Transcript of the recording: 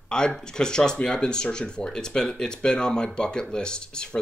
Because trust me, I've been searching for it. It's been on my bucket list for